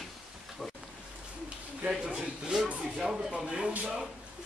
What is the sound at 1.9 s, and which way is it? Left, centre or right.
Speech, centre.